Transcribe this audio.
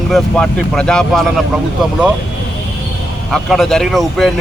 Congress party ప్రజాపాలన ప్రభుత్వంలో అక్కడ జరిగిన ఉప